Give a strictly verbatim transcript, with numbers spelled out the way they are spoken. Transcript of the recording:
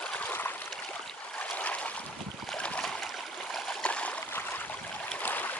(no speech)